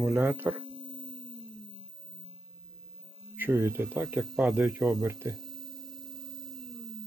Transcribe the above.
Акумулятор. Чуєте, так, як падають оберти.